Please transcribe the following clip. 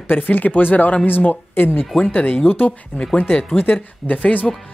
Perfil que puedes ver ahora mismo en mi cuenta de YouTube, en mi cuenta de Twitter, de Facebook.